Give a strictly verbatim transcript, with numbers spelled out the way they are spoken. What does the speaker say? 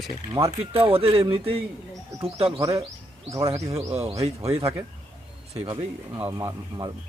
মারপিটটা ওদের এমনিতেই টুকটাক ঘরে ঝগড়াঝাটি হয়ে- হয়ে- হয়েই থাকে, সেইভাবেই মা- মা- মার-।